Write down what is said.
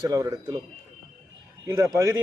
அவரிடத்திலும் இந்த பகுதி.